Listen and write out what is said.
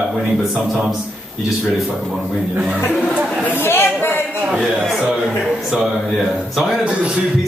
Winning, but sometimes you just really fucking want to win, you know what I mean? Yeah, baby. Yeah, so I'm going to do the two pieces.